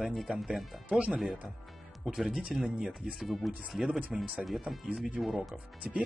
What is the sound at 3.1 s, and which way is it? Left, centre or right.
Speech, centre.